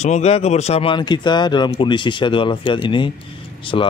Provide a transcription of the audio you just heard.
Semoga kebersamaan kita dalam kondisi sehat walafiat ini selalu.